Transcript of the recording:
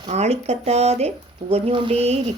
ആളിക്കത്താതെ പുകഞ്ഞുകൊണ്ടേയിരിക്കും.